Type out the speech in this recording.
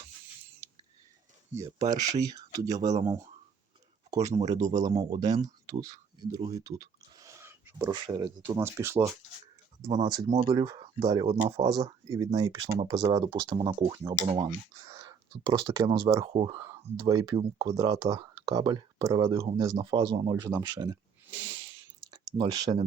Є перший, тут я виламав, в кожному ряду виламав один тут і другий тут, щоб розширити. Тут у нас пішло 12 модулів, далі одна фаза, і від неї пішло на ПЗВ, допустимо, на кухню або на ванну. Тут просто кинув зверху 2,5 квадрата кабель, переведу його вниз на фазу, а 0 вже дам шини. 0 шини.